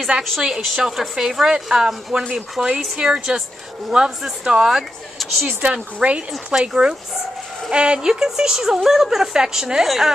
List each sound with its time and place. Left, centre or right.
0.4 s speech: centre
5.2 s a woman's voice: centre
5.7 s speech: right
6.7 s speech: centre